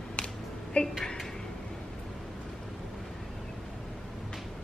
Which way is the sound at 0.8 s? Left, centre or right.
Left.